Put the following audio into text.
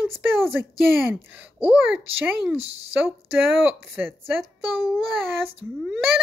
Spills again, or change soaked outfits at the last minute.